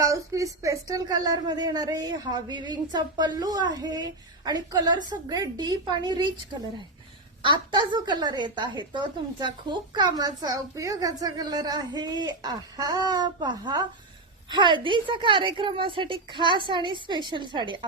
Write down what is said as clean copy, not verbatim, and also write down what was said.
Blouse piece pastel colour मध्ये येणार आहे. हा विविंगचा पल्लू आहे आणि कलर सगळे डीप आणि रिच कलर आहे. आता जो कलर येत आहे तो तुमचा खूप कामाचा, उपयोगाचा कलर आहे. आहा, पहा, हळदीच्या कार्यक्रमासाठी खास आणि स्पेशल साडी.